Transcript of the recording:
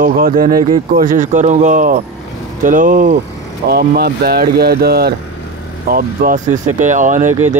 धोखा देने की कोशिश करूंगा। चलो अब मैं बैठ गया इधर, अब बस इसके आने की।